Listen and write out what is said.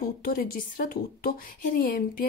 Tutto, registra tutto e riempie.